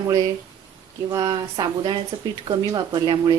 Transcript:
किंवा साबुदाण्याचं पीठ कमी वापरल्यामुळे.